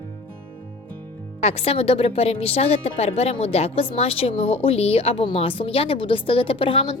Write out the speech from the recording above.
Так, все ми добре перемішали. Тепер беремо деко, змащуємо його олією або маслом. Я не буду стелити пергамент.